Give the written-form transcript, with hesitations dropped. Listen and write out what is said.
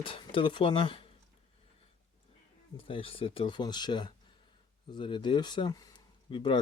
Телефона. Не знаю, чи цей телефон ще зарядився. Вібрація.